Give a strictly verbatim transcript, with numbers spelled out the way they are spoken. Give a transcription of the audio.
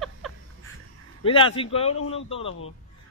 Mira, cinco euros un autógrafo.